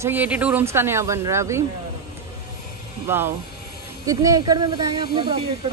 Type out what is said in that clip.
अच्छा, ये 82 रूम्स का नया बन रहा है अभी। वाओ, कितने एकड़ में बताया आपने?